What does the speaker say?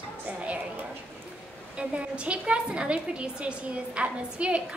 the area. And then Chapegrass and other producers use atmospheric